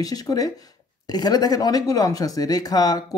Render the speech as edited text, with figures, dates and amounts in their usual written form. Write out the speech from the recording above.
বিশেষ করে এখানে দেখেন অনেকগুলো অংশ আছে, রেখা,